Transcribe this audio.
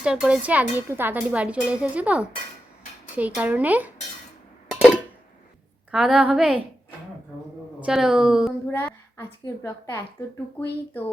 করেছে, আজকে একটু তাড়াতাড়ি বাড়ি চলে এসেছে তো সেই কারণে। খাওয়া দাওয়া হবে, চলো বন্ধুরা, আজকের ব্লগটা এতটুকুই। তো।